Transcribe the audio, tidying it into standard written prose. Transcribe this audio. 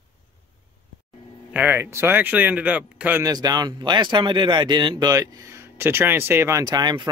Alright, so I actually ended up cutting this down. Last time I did, I didn't, but to try and save on time